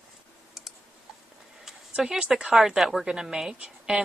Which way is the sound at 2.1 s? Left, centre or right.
Centre.